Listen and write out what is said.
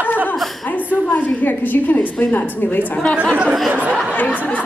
I'm so glad you're here because you can explain that to me later.